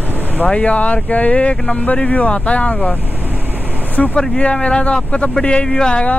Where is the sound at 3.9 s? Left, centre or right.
Left.